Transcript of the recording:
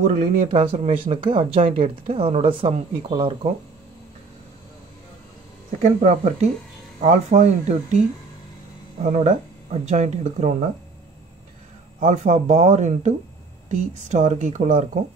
ஒரு linear டிரான்ஸ்ஃபர்மேஷனுக்கு adjoint எடுத்துகிட்டு அதனோட சம் ஈக்குவலாக இருக்கும். Second property, alpha into T அதனோட adjoint எடுக்கிறோன்னா alpha bar into D ஸ்டாருக்கு ஈக்குவலாக இருக்கும்.